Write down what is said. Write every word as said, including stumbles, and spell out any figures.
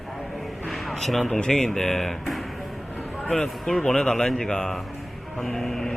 친한 동생인데 그래서 꿀 보내달라는 지가 한.